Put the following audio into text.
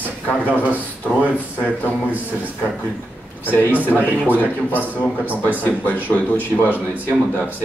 Как должна строиться эта мысль, Вся истина приходит. С каким посылом к этому? Спасибо большое, это очень важная тема, да, вся.